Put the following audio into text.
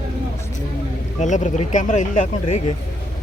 ಅಲ್ಲ ಬ್ರದರ್, ಈ ಕ್ಯಾಮ್ರಾ ಇಲ್ಲಿ ಹಾಕೊಂಡ್ರೆ ಹೇಗೆ?